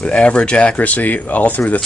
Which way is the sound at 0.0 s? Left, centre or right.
Left.